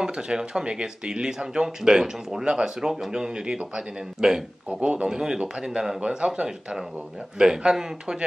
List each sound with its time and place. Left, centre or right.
0.0 s a man's voice: centre
4.6 s speech: right